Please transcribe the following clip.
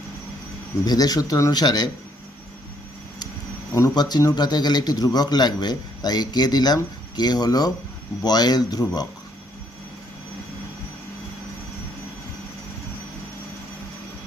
ভেদের সূত্র অনুসারে অনুপাত চিহ্ন উঠাতে গেলে একটি ধ্রুবক লাগবে, তাই কে দিলাম, কে হলো বয়েল ধ্রুবক।